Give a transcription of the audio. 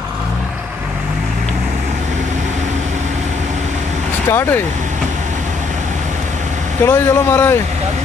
Start है, चलो जी चलो महाराज।